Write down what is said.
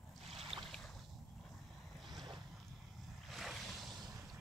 (no speech)